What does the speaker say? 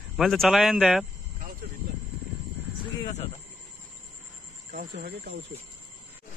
मैले त चलाएँ नि त यार। सुकेको छ त। काउचु छ कि काउचु।